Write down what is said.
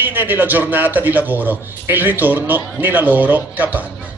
Fine della giornata di lavoro e il ritorno nella loro capanna.